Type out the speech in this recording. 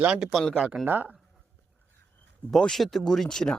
ఇలాంటి పనులు కాకుండా భవిష్యత్తు గురించిన.